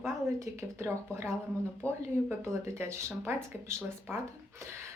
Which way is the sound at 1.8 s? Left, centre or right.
Left.